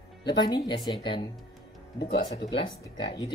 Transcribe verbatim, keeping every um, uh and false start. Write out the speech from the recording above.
Lepas ni Yasin akan buka satu kelas dekat YouTube.